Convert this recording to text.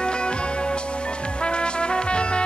(no speech)